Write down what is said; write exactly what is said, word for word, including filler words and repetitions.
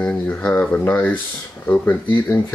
And you have a nice open eat-in